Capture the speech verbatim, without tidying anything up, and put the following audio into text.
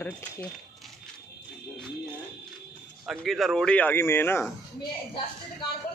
रखी है। अगे तो रोड ही आ गई मेन। मैं जस्ट दुकान।